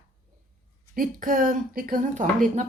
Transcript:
ลิตรเคิ่ง ลิตรเคิ่งถึง 2 ลิตรเนาะ